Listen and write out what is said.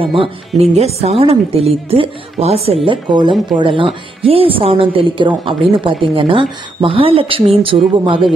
நீங்க சாணம் தெளித்து வாசல்ல கோலம் போடலாம். ஏன் சாணம் தெளிக்கிறோம் அப்படின்னு பாத்தீங்கன்னா, மகாலட்சுமியின் சுரூபமாக.